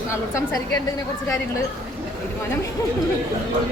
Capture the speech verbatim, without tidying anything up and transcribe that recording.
ആളോട് സംസാരിക്കാണ്ട് ഇങ്ങനെ കുറച്ച് കാര്യങ്ങൾ തീരുമാനം.